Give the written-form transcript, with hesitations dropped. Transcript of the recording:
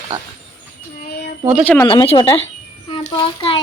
മൂത്തച്ഛൻ വന്നു. അമ്മച്ചി പോട്ടെ.